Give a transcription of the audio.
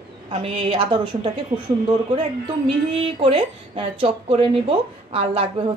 আমি এই আদা রসুনটাকে খুব সুন্দর করে একদম মিহি করে চপ করে নিব। আর লাগবে।